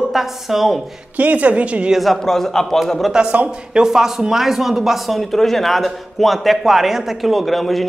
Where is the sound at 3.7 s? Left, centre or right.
Centre.